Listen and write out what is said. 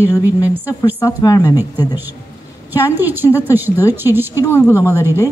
Ayırabilmemize fırsat vermemektedir. Kendi içinde taşıdığı çelişkili uygulamalar ile.